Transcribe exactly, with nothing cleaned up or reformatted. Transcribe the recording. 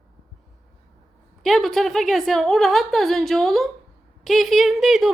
Gel bu tarafa gel sen. O rahattı az önce oğlum. Keyfi yerindeydi o.